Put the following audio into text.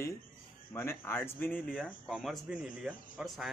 मैंने आर्ट्स भी नहीं लिया, कॉमर्स भी नहीं लिया और साइंस।